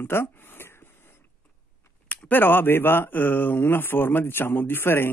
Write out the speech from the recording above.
Però aveva una forma, diciamo, differente.